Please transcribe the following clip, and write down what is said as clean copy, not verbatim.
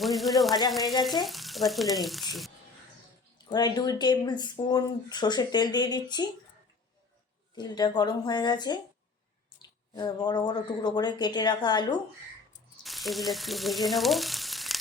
ভুঁড়িগুলো ভাজা হয়ে গেছে, এবার তুলে নিচ্ছি। কড়াই 2 টেবিল স্পুন সর্ষের তেল দিয়ে দিচ্ছি। তেলটা গরম হয়ে গেছে। এবার বড় বড় টুকরো করে কেটে রাখা আলু, এগুলো একটু ভেজে নেব।